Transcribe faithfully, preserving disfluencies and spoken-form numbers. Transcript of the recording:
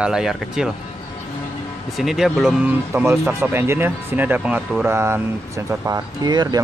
Layar kecil. Di sini dia belum tombol start stop engine ya. Di sini ada pengaturan sensor parkir, dia.